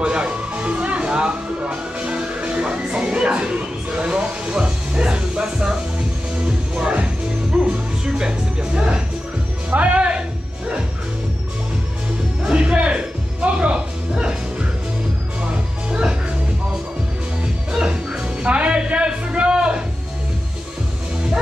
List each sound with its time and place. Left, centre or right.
0.0 s music: right
9.7 s music: right
12.4 s music: right
15.9 s music: right
17.6 s music: right
18.2 s music: right